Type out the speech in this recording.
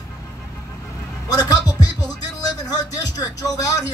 When a couple people who didn't live in her district drove out here.